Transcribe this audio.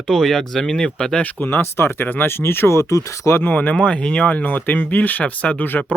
Того, як замінив ПДшку на стартер. Значить, нічого тут складного немає, геніального тим більше, все дуже просто.